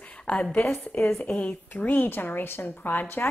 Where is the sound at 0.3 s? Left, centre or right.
Left.